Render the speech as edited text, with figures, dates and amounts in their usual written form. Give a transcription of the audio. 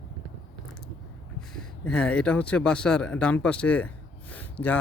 হ্যাঁ, এটা হচ্ছে বাসার ডান পাশে যা।